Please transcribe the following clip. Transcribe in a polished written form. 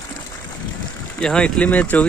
यहाँ इटली में 24।